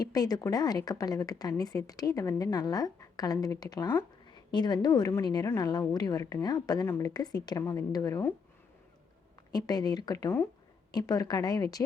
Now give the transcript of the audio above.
இப்போ இது கூட அரை கப் அளவுக்கு தண்ணி சேர்த்துட்டு இதை வந்து நல்லா கலந்து விட்டுக்கலாம். இது வந்து 1 மணி நேரம் நல்லா ஊறி வரட்டுங்க. அப்போ தான் நம்மளுக்கு சீக்கிரமாக வெந்து வரும். இப்போ இது இருக்கட்டும். இப்போ ஒரு கடாய் வச்சு